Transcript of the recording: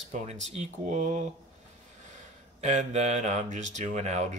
Exponents equal. And then I'm just doing algebra.